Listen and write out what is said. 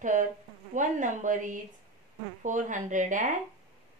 One number is 400 and.